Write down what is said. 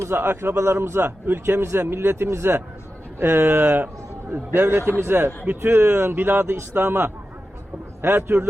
Akrabalarımıza, ülkemize, milletimize, devletimize, bütün biladı İslam'a her türlü.